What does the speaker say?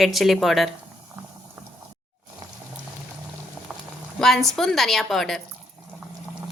Red chilli powder, 1 spoon dhaniya powder.